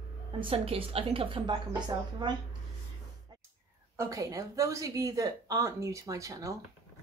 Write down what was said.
And Sunkissed. I think I've come back on myself, have I? Okay, now those of you that aren't new to my channel,